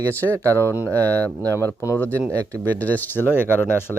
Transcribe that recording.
লেগেছে, কারণ আমার 15 দিন একটি বেড রেস্ট ছিল, এ কারণে আসলে।